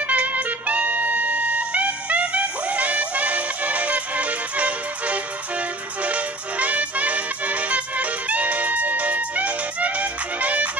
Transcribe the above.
(no speech)